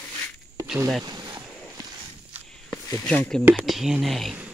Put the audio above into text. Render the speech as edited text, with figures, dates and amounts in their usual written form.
To let the junk in my DNA.